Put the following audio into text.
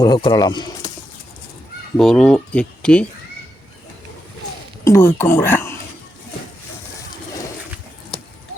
সংগ্রহ করলাম বড় একটি বই কুমড়া।